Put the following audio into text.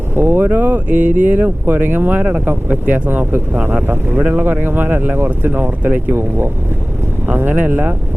ഓരോ ഏരിയയിലും കുരങ്ങന്മാരടക്കം വ്യത്യാസം നമുക്ക് കാണാം കേട്ടോ. ഇവിടെയുള്ള കുരങ്ങന്മാരല്ല കുറച്ച് നോർത്തിലേക്ക് പോകുമ്പോൾ, അങ്ങനെയല്ല.